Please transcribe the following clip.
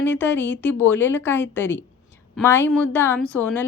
तरी ती बोलेल काहीतरी. माई मुद्दाम सोनलला.